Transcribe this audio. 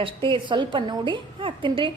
ಅಷ್ಟೇ ಸ್ವಲ್ಪ ನೋಡಿ ಹಾಕ್ತೀನಿ ರೀ.